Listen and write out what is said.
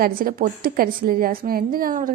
കരച്ചിൽ, പൊട്ടിക്കരച്ചിൽ ജാസ്മിൻ. എന്തിനാണ് അവർ?